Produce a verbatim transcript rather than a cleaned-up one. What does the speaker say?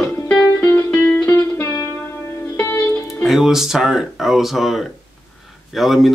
It was turned. I was hard. Y'all let me know.